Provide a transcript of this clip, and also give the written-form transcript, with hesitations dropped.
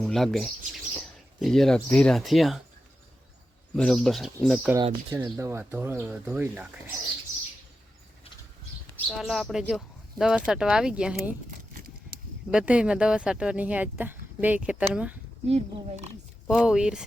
લાગે. તે જરાક ધીરા થયા બરોબર, નકર આ છે ને દવા ધોઈ નાખે. ચાલો, આપણે જો દવા છાંટવા આવી ગયા હે. બધાયમાં દવા છાંટવાની હે આજ તા બે ખેતરમાં. બહુ ઈર.